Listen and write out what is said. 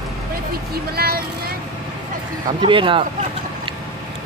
31 ၼႃႇ။